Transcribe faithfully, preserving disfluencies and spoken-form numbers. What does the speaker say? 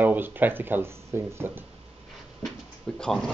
Always practical things that we can't.